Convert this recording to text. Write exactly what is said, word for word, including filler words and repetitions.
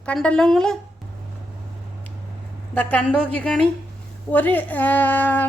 കണ്ടല്ലോ നിങ്ങൾ, ഇതാ കണ്ടു നോക്കിക്കാണി. ഒരു.